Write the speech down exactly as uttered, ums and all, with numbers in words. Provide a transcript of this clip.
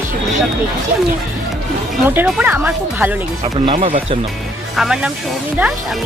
সেগুলো সব দেখেছি আমি। মোটের ওপরে আমার খুব ভালো লেগেছে। আপনার নাম আর বাচ্চার নাম? আমার নাম সৌমি দাস, আমি।